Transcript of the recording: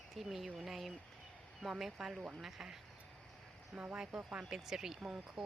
ที่มีอยู่ใน มอแม่ฟ้าหลวงนะคะ มาไหว้เพื่อความเป็นสิริมงค